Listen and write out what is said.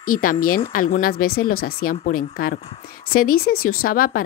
Y también algunas veces los hacían por encargo. Se dice se usaba para